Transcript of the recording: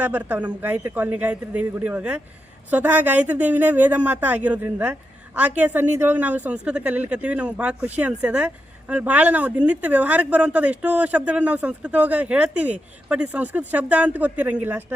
ಬರ್ತಾವೆ ನಮ್ಮ ಗಾಯತ್ರಿ ಕಾಲನಿ ಗಾಯತ್ರಿ ದೇವಿ ಗುಡಿ ಒಳಗೆ. ಸ್ವತಃ ಗಾಯತ್ರಿ ದೇವಿನೇ ವೇದ ಮಾತಾ ಆಗಿರೋದ್ರಿಂದ ಆಕೆ ಸನ್ನಿಧಿಯೊಳಗೆ ನಾವು ಸಂಸ್ಕೃತ ಕಲೀಲಿಕತ್ತೀವಿ. ನಮ್ಗೆ ಭಾಳ ಖುಷಿ ಅನ್ಸ್ಯದ. ಆಮೇಲೆ ಭಾಳ ನಾವು ದಿನನಿತ್ಯ ವ್ಯವಹಾರಕ್ಕೆ ಬರುವಂಥದ್ದು ಎಷ್ಟೋ ಶಬ್ದಗಳನ್ನ ನಾವು ಸಂಸ್ಕೃತ ಒಳಗೆ ಹೇಳ್ತೀವಿ, ಬಟ್ ಈ ಸಂಸ್ಕೃತ ಶಬ್ದ ಅಂತ ಗೊತ್ತಿರಂಗಿಲ್ಲ ಅಷ್ಟೇ.